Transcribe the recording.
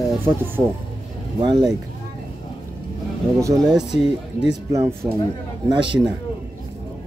44, one leg. Okay, so let's see this plant from national.